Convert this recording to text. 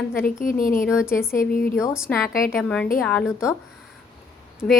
అందరికీ నేను ఈరోజు చేసే video snack item అండి, ఆలుతో.